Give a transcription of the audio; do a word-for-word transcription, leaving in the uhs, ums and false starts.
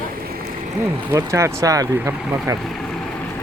อืมรสชาติซ่าดีครับมะแขวน